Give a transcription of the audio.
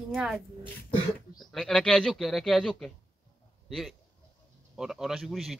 Nginya thiĩ. Reke njũke, reke njũke. Ona cuguri.